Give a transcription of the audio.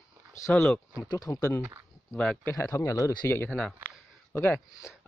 Sơ lược một chút thông tin về cái hệ thống nhà lưới được xây dựng như thế nào. Ok.